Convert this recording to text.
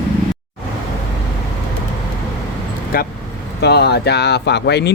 ครับ ก็จะฝากไว้นิด